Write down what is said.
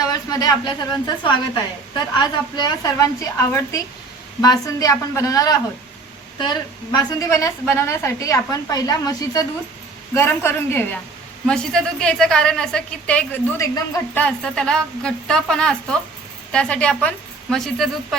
मध्ये आपल्या सर्वांचं स्वागत आहे. तर आज आपल्या सर्वांची आवडती बासुंदी आपण बनवणार आहोत. तर बासुंदी बनवण्यासाठी आपण पहिला म्हशीचं दूध गरम करून घेऊया. म्हशीचं दूध घ्यायचं कारण असं की ते दूध एकदम घट्ट असतं, त्याला घट्टपणा असतो. त्यासाठी आपण म्हशीचं दूध.